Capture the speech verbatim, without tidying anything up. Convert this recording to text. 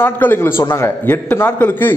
நாட்கள் எங்களுக்கு சொன்னாங்க. எட்டு நாட்களுக்கு.